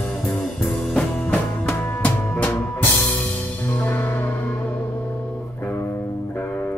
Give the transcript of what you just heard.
(no speech)